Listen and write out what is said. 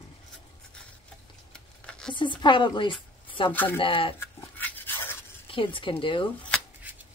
This is probably something that kids can do.